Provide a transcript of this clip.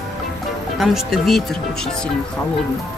Потому что ветер очень сильно холодный.